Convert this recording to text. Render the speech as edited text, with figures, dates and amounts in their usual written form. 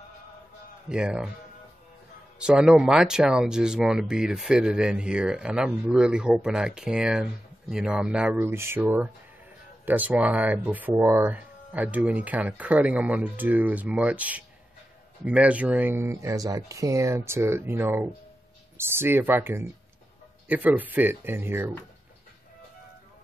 Yeah. So I know my challenge is going to be to fit it in here, and I'm really hoping I can. You know, I'm not really sure. That's why before I do any kind of cutting, I'm going to do as much measuring as I can to, you know, see if it'll fit in here.